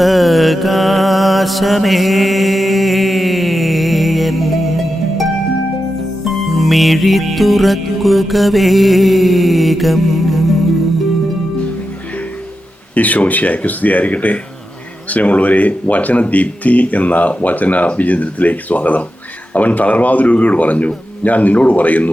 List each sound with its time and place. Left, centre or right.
0.0 s mantra: centre
6.2 s music: centre
12.9 s speech: left